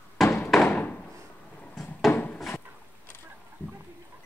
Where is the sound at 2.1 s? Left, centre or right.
Left.